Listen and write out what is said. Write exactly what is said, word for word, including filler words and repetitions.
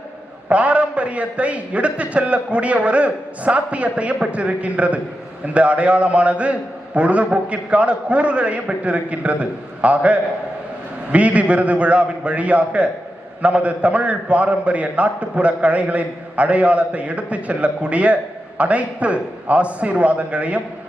பாரம்பரியத்தை எடுத்துச் செல்லக்கூடிய ஒரு சாத்தியத்தையும் பெற்றிருக்கின்றது. இந்த அடையாளமானது பொழுதுபோக்கிற்கான கூறுகளையும் பெற்றிருக்கின்றது. ஆக வீதி விருது விழாவின் வழியாக நமது தமிழ் பாரம்பரிய நாட்டுப்புற கலைகளின் அடையாளத்தை எடுத்துச் செல்லக்கூடிய அனைத்து ஆசீர்வாதங்களையும்.